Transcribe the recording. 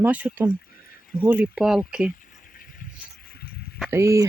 Що там голі палки. І